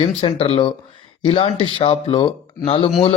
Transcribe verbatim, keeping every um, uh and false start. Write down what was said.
Gym సెంటర్లో, ఇలాంటి షాప్లో నలుమూల.